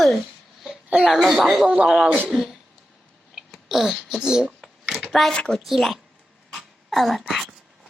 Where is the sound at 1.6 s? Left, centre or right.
Centre.